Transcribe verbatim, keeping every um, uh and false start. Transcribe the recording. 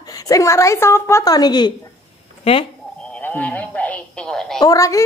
Sing marai sapa to niki? Heh? Mare Mbak Iti mbok. Ora ki.